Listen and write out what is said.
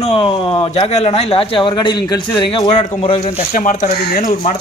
ಜಾಗ ಇಲ್ಲ ಅಣ್ಣ, ಇಲ್ಲ ಆಚೆ ಹೊರಗಡೆ ಇಲ್ಲಿ ಕಳ್ಸಿದ್ರೆ ಹಿಂಗೆ ಓಡಾಡ್ಕೊಂಬರೋಗ್ರಿ ಅಂತ ಅಷ್ಟೇ ಮಾಡ್ತಾರೆ. ಇನ್ನೇನು ಇವ್ರು ಮಾಡ್ತಾ.